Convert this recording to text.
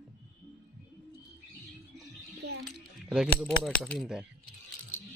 এটা কিন্তু বড় একটা চিন্তা।